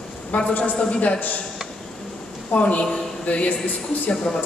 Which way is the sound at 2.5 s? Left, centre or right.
Left.